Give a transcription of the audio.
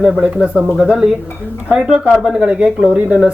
ಬೆಳಕಿನ ಸಮ್ಮುಖದಲ್ಲಿ ಹೈಡ್ರೋಕಾರ್ಬನ್ಗಳಿಗೆ ಕ್ಲೋರಿನ್.